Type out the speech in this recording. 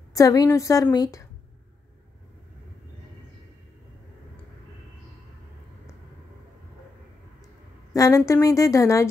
चवीनुसार मीठ. त्यानंतर मी इथे धना